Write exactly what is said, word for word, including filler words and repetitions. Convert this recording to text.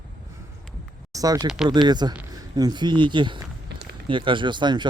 Красавчик продається Infiniti. Я кажу, останнім часом.